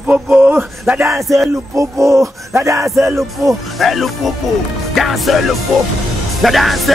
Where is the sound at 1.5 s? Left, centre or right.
Right.